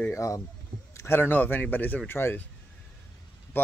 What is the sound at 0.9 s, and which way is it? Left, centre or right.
Speech, left.